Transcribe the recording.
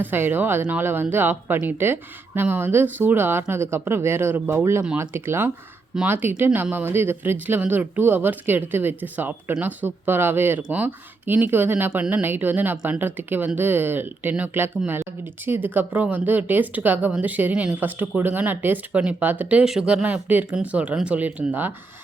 ஆகிடும். அதனால் வந்து ஆஃப் பண்ணிவிட்டு நம்ம வந்து சூடு ஆறுனதுக்கப்புறம் வேறு ஒரு பவுலில் மாற்றிக்கலாம். மாற்றிக்கிட்டு நம்ம வந்து இதை ஃப்ரிட்ஜில் வந்து ஒரு 2 ஹவர்ஸ்க்கு எடுத்து வச்சு சாப்பிட்டோன்னா சூப்பராகவே இருக்கும். இன்றைக்கி வந்து என்ன பண்ணேன், நைட்டு வந்து நான் பண்ணுறதுக்கே வந்து 10 o'clock மேலே ஆகிடுச்சு. இதுக்கப்புறம் வந்து டேஸ்ட்டுக்காக வந்து ஷெரின் எனக்கு ஃபஸ்ட்டு கொடுங்க, நான் டேஸ்ட் பண்ணி பார்த்துட்டு சுகர்லாம் எப்படி இருக்குன்னு சொல்கிறேன்னு சொல்லிட்டு இருந்தா.